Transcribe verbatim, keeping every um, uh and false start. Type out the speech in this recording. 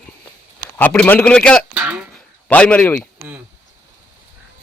அப்படி மண்ணுக்குள்ள வைக்காத, பாய் மாதிரி வை. ம்.